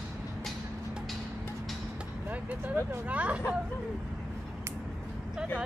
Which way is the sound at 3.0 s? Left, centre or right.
Centre.